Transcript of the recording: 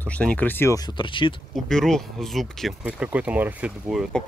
Потому что некрасиво все торчит. Уберу зубки, хоть какой-то марафет будет.